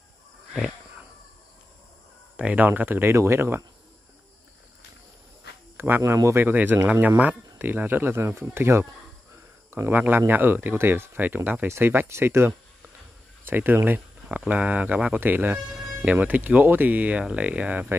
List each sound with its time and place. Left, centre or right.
2.3 s speech: centre; by 3.6 s right
5.8 s speech: right
9.7 s a sound: right
9.9 s speech: right